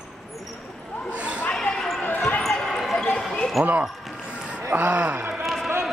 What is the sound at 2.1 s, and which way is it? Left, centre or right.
Basketball bounce, left.